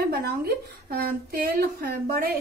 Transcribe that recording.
बनाऊंगी। तेल बड़े।